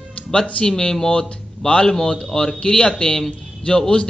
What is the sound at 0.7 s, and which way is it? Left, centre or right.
A man's voice, left.